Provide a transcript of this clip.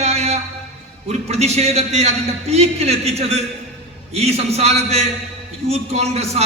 ഒരു പ്രതിഷേധത്തെ അതിന്റെ പീക്കിലെത്തിച്ചത് ഈ സംസ്ഥാനത്തെ യൂത്ത് കോൺഗ്രസ്.